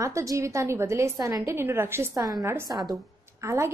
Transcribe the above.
పాత జీవితాన్ని వదిలేస్తానంటే నిన్ను రక్షిస్తానన్నాడు సాధువు. అలాగే.